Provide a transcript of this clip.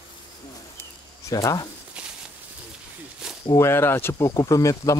Será? Ou era tipo o comprimento da